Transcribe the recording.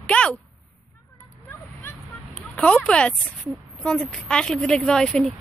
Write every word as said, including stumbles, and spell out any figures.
Go! Ik hoop het. Want ik, eigenlijk wil ik wel even niet.